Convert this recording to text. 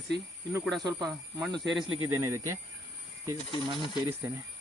ಇನ್ನೂ ಕೂಡ ಸ್ವಲ್ಪ ಮಣ್ಣು ಸೇರಿಸಲಿಕ್ಕಿದ್ದೇನೆ ಇದಕ್ಕೆ. ಈ ರೀತಿ ಮಣ್ಣು ಸೇರಿಸ್ತೇನೆ.